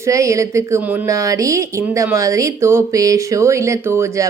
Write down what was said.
எழுத்துக்கு முன்னாடி இந்த மாதிரி தோ பேஷோ இல்லை தோ.